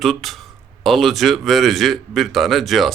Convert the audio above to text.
Bluetooth alıcı verici bir tane cihaz.